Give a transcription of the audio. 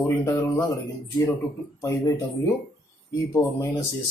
ஒரு இன்டகரல் தான் கிடைக்கும், 0 to pi by w e power minus s.